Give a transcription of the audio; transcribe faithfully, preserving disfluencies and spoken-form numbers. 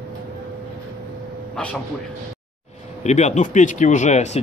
На шампуре. Ребят, ну в печке уже.